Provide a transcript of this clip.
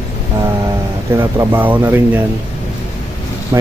Tinatrabaho na rin yan.